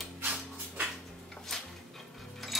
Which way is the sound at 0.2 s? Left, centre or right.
Right.